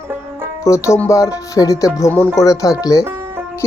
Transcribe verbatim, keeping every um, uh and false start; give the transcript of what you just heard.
প্রথমবার ফেরিতে ভ্রমণ করে থাকলে।